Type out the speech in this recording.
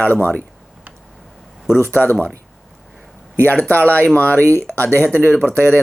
ആൾ മാറി, ഒരു ഉസ്താദ് മാറി. ഈ അടുത്ത ആളായി മാറി. അദ്ദേഹത്തിന്റെ ഒരു പ്രത്യേകത.